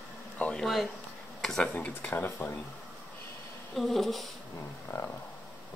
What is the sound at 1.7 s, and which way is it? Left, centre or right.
Speech, left.